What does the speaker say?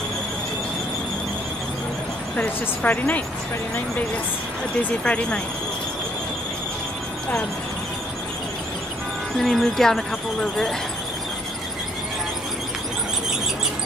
But it's just Friday night. It's Friday night in Vegas. A busy Friday night. Let me move down a couple a little bit.